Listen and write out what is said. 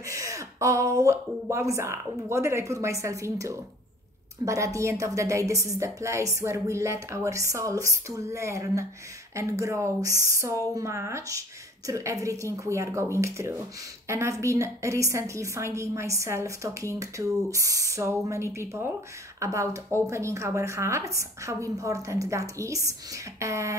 Oh, wowza, what did I put myself into? But at the end of the day, this is the place where we let ourselves to learn and grow so much through everything we are going through. And I've been recently finding myself talking to so many people about opening our hearts, how important that is.